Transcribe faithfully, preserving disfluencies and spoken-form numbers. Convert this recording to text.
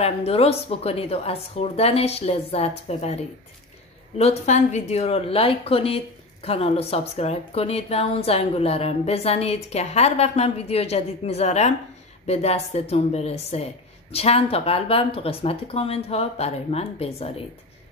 درست بکنید و از خوردنش لذت ببرید. لطفاً ویدیو رو like کنید، کانال رو subscribe کنید و اون زنگوله بزنید که هر وقت من ویدیو جدید می‌ذارم به دستتون برسه. چند تا قلبم تو قسمت کامنت ها برای من بذارید.